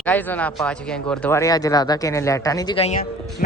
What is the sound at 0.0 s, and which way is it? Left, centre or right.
Speech, centre.